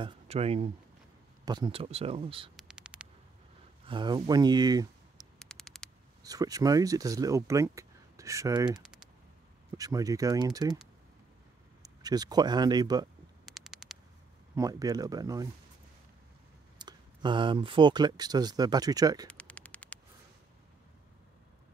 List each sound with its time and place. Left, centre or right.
0.0 s speech: right
2.5 s a sound: centre
3.8 s speech: right
5.4 s mouse: centre
6.2 s speech: centre
8.8 s typing: centre
9.7 s speech: centre
11.8 s speech: centre
13.5 s a sound: centre
14.5 s speech: centre
16.7 s speech: centre
19.2 s a sound: centre